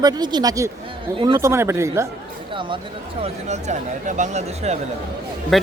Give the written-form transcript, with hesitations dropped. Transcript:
Battery কি নাকি উন্নত মানের ব্যাটারি এগুলা? এটা আমাদের হচ্ছে অরিজিনাল চায়না, এটা বাংলাদেশে অ্যাভেলেবেল।